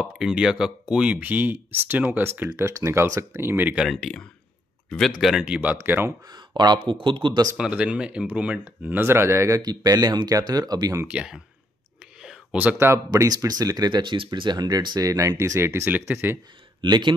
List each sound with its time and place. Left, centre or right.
0.0 s speech: centre; by 3.7 s right
3.9 s speech: centre
5.2 s speech: centre
5.8 s speech: right
6.2 s speech: right
7.5 s speech: centre; by 9.6 s right
9.6 s speech: right
11.1 s speech: centre
12.2 s whispering: centre
12.7 s speech: right
13.1 s speech: right
16.8 s speech: right